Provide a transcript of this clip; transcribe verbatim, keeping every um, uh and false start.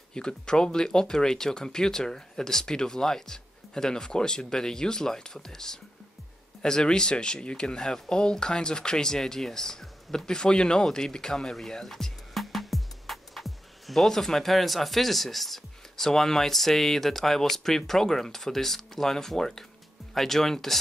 You could probably operate your computer at the speed of light, and then of course you'd better use light for this. As a researcher, you can have all kinds of crazy ideas, but before you know, they become a reality. Both of my parents are physicists, so one might say that I was pre-programmed for this line of work. I joined the